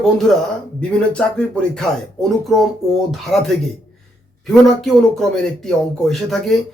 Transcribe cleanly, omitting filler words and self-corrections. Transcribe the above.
বন্ধুরা, বিভিন্ন চাকরির পরীক্ষায় অনুক্রম ও ধারা থেকে ফিবোনাক্কি অনুক্রমের একটি অঙ্ক এসে থাকে।